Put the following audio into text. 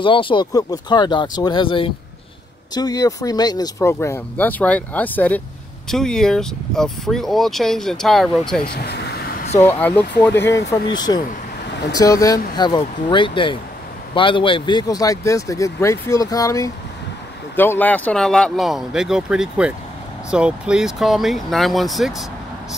It's also equipped with CarDock, so it has a 2-year free maintenance program. That's right, I said it. 2 years of free oil change and tire rotations. So I look forward to hearing from you soon. Until then, have a great day. By the way, vehicles like this, they get great fuel economy. They don't last on our lot long. They go pretty quick. So please call me, 916.